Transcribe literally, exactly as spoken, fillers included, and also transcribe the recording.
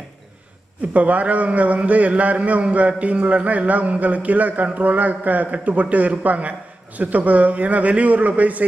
இப்போ வரவங்க வந்து எல்லாருமே உங்கள் டீம்லன்னா எல்லாம் உங்களுக்கு கீழே கண்ட்ரோலாக க கட்டுப்பட்டு இருப்பாங்க. சுத்த ஏன்னா வெளியூரில் போய்.